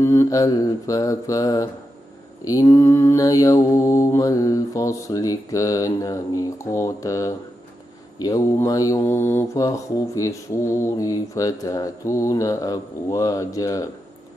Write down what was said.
ألفافا. إن يوم الفصل كان ميقاتا. يوم ينفخ في الصور فتأتون أفواجا.